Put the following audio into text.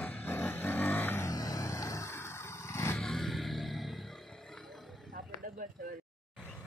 આપણે ડબલ.